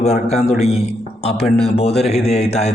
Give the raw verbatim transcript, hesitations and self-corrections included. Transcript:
വിറക്കാൻ തുടങ്ങി. ആ പെണ്ണ് ബോധരഹിതയായി താഴെ.